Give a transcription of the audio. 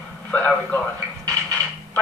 For Eric Garner.